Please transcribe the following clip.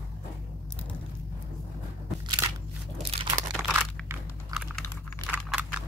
(no speech)